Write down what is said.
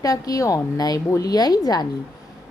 অন্যায় বলিয়াই জানি।